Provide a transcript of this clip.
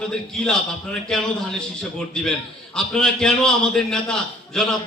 আপনাদের কি লাভ? আপনারা কেন ধানের শীষে ভোট দিবেন? আপনারা কেন আমাদের নেতা জনাব